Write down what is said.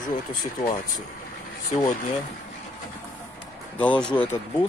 Эту ситуацию. Сегодня доложу этот бус.